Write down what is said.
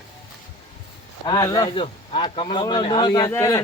હા, જાય જો. આ કમળાબાને હાલ યાદ કરે.